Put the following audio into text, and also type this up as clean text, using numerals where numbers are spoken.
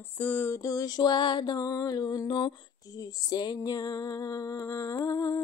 De joie dans le nom du Seigneur.